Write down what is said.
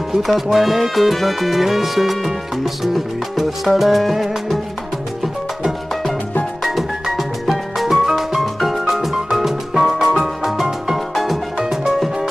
Tout à toi n'est que gentillesse qui sourit au soleil.